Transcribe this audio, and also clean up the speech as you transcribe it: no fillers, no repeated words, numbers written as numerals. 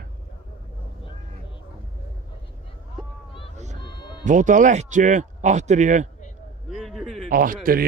Valt dat lichtje achter je? Achter je.